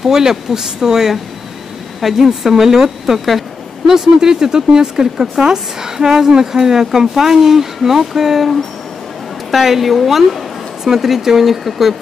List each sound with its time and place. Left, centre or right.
0.0 s a woman's voice: centre
2.0 s a woman's voice: centre
3.3 s a sound: centre
3.9 s a woman's voice: right